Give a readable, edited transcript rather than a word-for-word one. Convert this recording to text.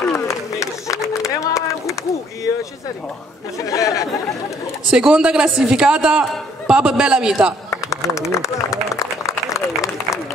Ma è un cucchi, Cesarino. Seconda classificata, Pub Bella Vita.